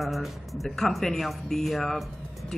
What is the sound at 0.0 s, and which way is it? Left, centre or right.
Speech, centre.